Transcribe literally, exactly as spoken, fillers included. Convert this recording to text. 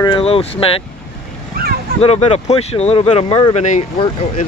A little smack. A little bit of push and a little bit of Mervin ain't work.